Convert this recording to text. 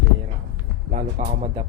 Pera. Lalo pa ako madapa.